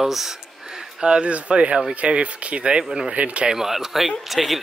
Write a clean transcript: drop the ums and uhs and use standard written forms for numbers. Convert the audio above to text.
This is funny how we came here for Keith Ape and we're in Kmart, like taking.